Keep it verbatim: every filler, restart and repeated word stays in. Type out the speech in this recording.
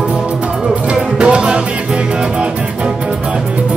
Àwọn òkè òyìnbó.